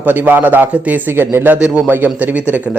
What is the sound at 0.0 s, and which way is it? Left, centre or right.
A man's voice, right.